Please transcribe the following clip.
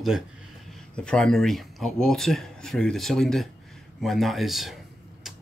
The primary hot water through the cylinder. When that is